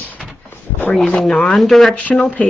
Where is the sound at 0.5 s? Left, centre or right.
Left.